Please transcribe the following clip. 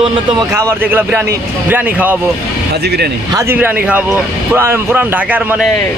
অন্যতম খাবার যেগুলো বিরিয়ানি, বিরিয়ানি খাওয়াবো, হাজি বিরিয়ানি, হাজি বিরিয়ানি খাওয়াবো। পুরান ঢাকার মানে।